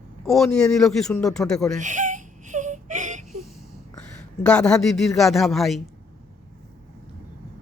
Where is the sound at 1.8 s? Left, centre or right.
Right.